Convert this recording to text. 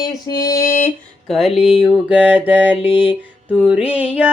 ಕಲಿಯುಗದಲ್ಲಿ ತುರಿಯ.